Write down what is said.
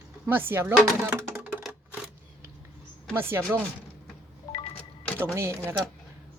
มาเสียบลงนะครับ มาเสียบลง ตรงนี้นะครับ